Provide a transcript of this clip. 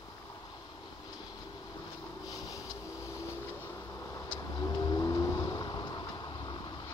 (no speech)